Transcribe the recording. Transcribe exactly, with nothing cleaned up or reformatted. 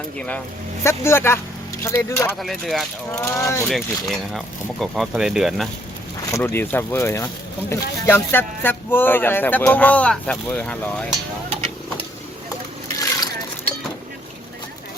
จริงๆแล้ว แซ่บเดือดอะทะเลเดือด อ๋อทะเลเดือดโอ้ผมเรียกผิดเองนะครับผมประกบเขาทะเลเดือดนะผมดูดีแซ่บเวอร์ใช่ไหม ยำแซ่บแซ่บเวอร์ เออยำแซ่บเวอร์ เวอร์อะ แซ่บเวอร์ห้าร้อย